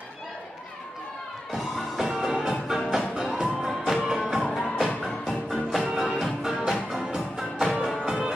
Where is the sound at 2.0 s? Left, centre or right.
Centre.